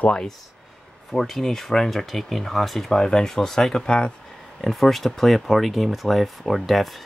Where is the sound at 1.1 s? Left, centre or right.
Centre.